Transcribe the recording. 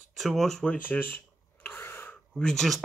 to us, which is we just